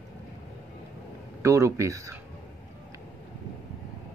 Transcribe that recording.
2 rupees.